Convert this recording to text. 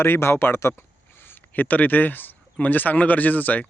भाव पाडतात, हे तर इथे म्हणजे सांगणं गरजेचंच आहे.